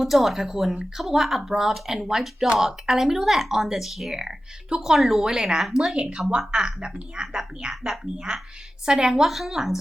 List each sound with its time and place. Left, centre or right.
0.0 s speech: centre
6.0 s speech: centre